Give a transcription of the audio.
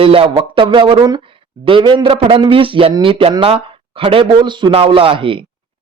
वक्तव्यावरून देवेंद्र फडणवीस यांनी त्यांना खडेबोल सुनावला आहे.